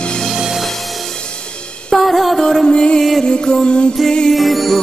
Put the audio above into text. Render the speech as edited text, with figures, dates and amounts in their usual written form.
Para dormir contigo.